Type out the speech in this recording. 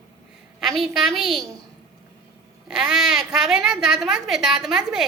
আমি কামিং। হ্যাঁ, খাবে না, দাঁত মাজবে, দাঁত মাজবে।